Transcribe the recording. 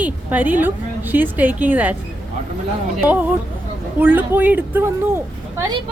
Pari, look, she's taking that. ഓ, ഉള്ളു പോയി എടുത്തു വന്നു.